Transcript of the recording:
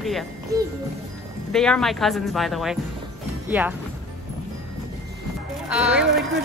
Привет. They are my cousins, by the way. Yeah.